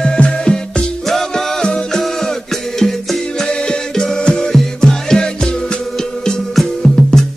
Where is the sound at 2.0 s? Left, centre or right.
Centre.